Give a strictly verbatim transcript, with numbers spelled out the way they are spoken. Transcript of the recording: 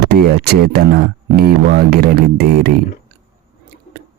ಚೇತನ ನೀವಾಗಿರಲಿದ್ದೀರಿ.